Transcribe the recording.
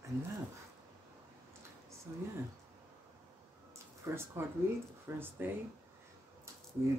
And love. So yeah, first card read, first day. We